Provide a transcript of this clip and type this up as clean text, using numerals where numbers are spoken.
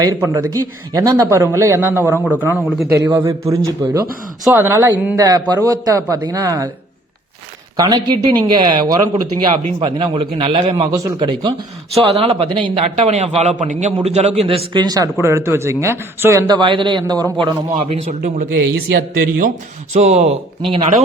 பயிர் பண்ணுறதுக்கு எந்தெந்த பருவங்களில் எந்தெந்த உரம் கொடுக்கணும்னு உங்களுக்கு தெளிவாகவே புரிஞ்சு போயிடும். ஸோ அதனால் இந்த பருவத்தை பார்த்தீங்கன்னா கணக்கிட்டு நீங்கள் உரம் கொடுத்தீங்க அப்படின்னு பார்த்தீங்கன்னா உங்களுக்கு நல்லாவே மகசூல் கிடைக்கும். ஸோ அதனால் பார்த்தீங்கன்னா இந்த அட்டவணையை ஃபாலோ பண்ணிங்க. முடிஞ்ச அளவுக்கு இந்த ஸ்க்ரீன்ஷாட் கூட எடுத்து வச்சுக்கோங்க. ஸோ எந்த வயதில் எந்த உரம் போடணுமோ அப்படின்னு சொல்லிட்டு உங்களுக்கு ஈஸியாக தெரியும். ஸோ நீங்கள் நடவு.